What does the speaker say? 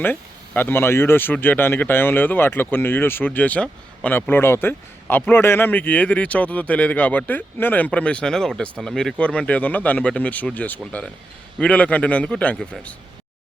ఉన్నాయి. అది మనం వీడియో షూట్ చేయడానికి టైం లేదు. వాటిలో కొన్ని వీడియో షూట్ చేసాం, మనం అప్లోడ్ అవుతాయి. అప్లోడ్ అయినా మీకు ఏది రీచ్ అవుతుందో తెలియదు కాబట్టి నేను ఇన్ఫర్మేషన్ అనేది ఒకటి ఇస్తాను. మీ రిక్వైర్మెంట్ ఏదన్నా దాన్ని బట్టి మీరు షూట్ చేసుకుంటారని. వీడియోలో కంటిన్యూ అందుకు thank you friends.